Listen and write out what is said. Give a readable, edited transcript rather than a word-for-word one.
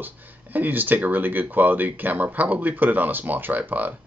And you just take a really good quality camera, probably put it on a small tripod.